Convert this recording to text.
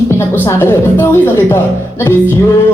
Pinag-usapan. Ano, tanawin na kita. Did you